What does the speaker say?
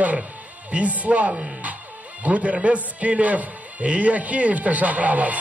Бислан Гудермес Келев Яхиевті шақырамыз.